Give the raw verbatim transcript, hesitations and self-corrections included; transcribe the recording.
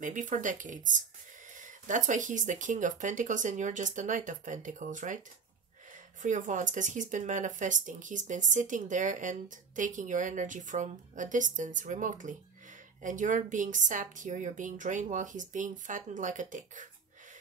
Maybe for decades. That's why he's the King of Pentacles and you're just the Knight of Pentacles, right? Three of Wands, because he's been manifesting. He's been sitting there and taking your energy from a distance, remotely. And you're being sapped here, you're being drained while he's being fattened like a tick.